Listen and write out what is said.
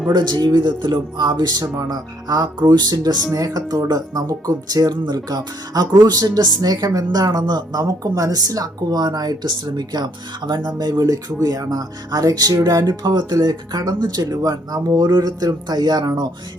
നമ്മുടെ ജീവിതത്തിലും ആവശ്യമാണ്. ആ ക്രൂശിന്റെ സ്നേഹത്തോട് നമുക്കും ചേർന്ന് നിൽക്കാം. ആ ക്രൂശിന്റെ സ്നേഹം എന്താണെന്ന് നമുക്ക് മനസ്സിലാക്കുവാനായിട്ട് ശ്രമിക്കാം. അവൻ നമ്മെ വിളിക്കുകയാണ്. ആ രക്ഷയുടെ അനുഭവത്തിലേക്ക് കടന്നു ചെല്ലുവാൻ നാം ഓരോരുത്തരും തയ്യാറാണോ?